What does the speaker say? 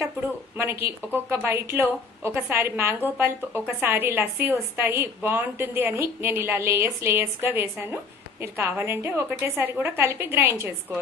అప్పుడు మనకి ఒక్కొక్క బైట్లో ఒకసారి మ్యాంగో పల్ప్, ఒకసారి లస్సీ వస్తాయి, బాగుంటుంది అని నేను ఇలా లేయర్స్ లేయర్స్గా వేశాను. మీరు కావాలంటే ఒకటేసారి కూడా కలిపి గ్రైండ్ చేసుకోవచ్చు.